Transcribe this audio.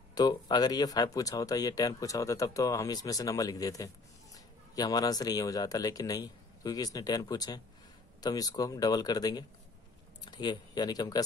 तो अगर ये 5 पूछा होता, ये 10 पूछा होता, तब तो हम इसमें से नंबर लिख देते, ये हमारा आंसर ये हो जाता, लेकिन नहीं, क्योंकि इसने 10 पूछे तो हम इसको डबल कर देंगे, ठीक है। यानी कि हम कह